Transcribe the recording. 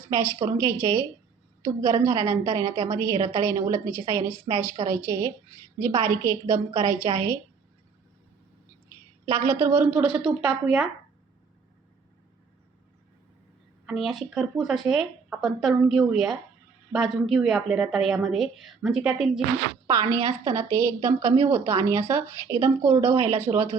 Smash करून घ्यायचे आहे. तूप गरम झाल्यानंतर आहे ना त्यामध्ये हे रताळे आहे ना उलटण्याच्या साहाय्याने स्मॅश करायचे आहे, म्हणजे बारीक एकदम करायचे आहे. लागलं तर वरून थोडंसं तूप टाकूया आणि अशी खरपूस असे आपण तळून घेऊया, भाजून घेऊया आपले रताळे यामध्ये. म्हणजे त्यातील जे पाणी असतं ना ते एकदम कमी होतं आणि असं एकदम कोरडं व्हायला सुरुवात होते.